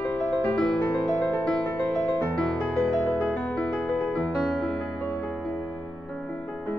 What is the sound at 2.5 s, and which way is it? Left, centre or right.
Music, centre.